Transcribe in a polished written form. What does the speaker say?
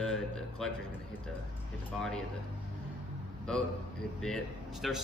The collector's gonna hit the body of the boat a good bit. There's